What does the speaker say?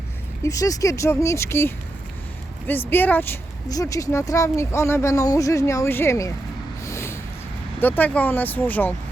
I wszystkie dżowniczki wyzbierać, wrzucić na trawnik, one będą użyźniały ziemię. Do tego one służą.